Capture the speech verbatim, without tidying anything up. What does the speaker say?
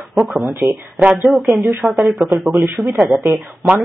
মুখ্যমন্ত্রী। রাজ্য ও কেন্দ্রীয় সরকারের প্রকল্পগুলির সুবিধা যাতে মানুষ।